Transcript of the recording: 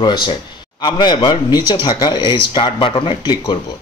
রয়েছে। আমরা এবার নিচে থাকা এই স্টার্ট বাটনে ক্লিক করব।